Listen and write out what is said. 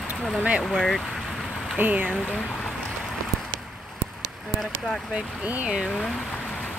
Well, I'm at work and I gotta clock back in.